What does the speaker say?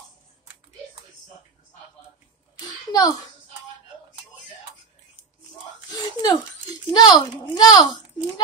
No. No. No. No. No.